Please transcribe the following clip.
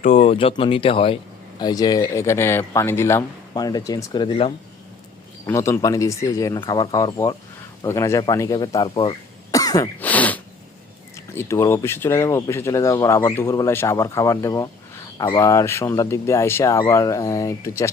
একটু যত্ন নিতে হয়। এই যে এখানে পানি দিলাম, পানিটা চেঞ্জ করে দিলাম, নতুন পানি দিচ্ছি। এই যে খাবার খাওয়ার পর ওইখানে যায় পানি খাবে, তারপর একটু পর অফিসে চলে যাবো। অফিসে চলে যাওয়ার পর আবার দুপুরবেলা এসে আবার খাবার দেবো। আবার সন্ধ্যার দিক দিয়ে আইসে আবার একটু চেষ্টা।